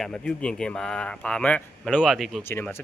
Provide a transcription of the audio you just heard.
မပြုပြင်ခင်မှာဘာမှမလုပ်ရသေးခင်ချင်းတွေမှာ။